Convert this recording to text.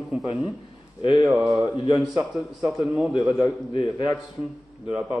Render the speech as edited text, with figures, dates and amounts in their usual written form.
Compagnie. Et il y a certainement des réactions de la part.